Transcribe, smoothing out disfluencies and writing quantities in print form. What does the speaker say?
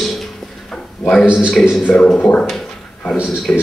Why is this case in federal court? How does this case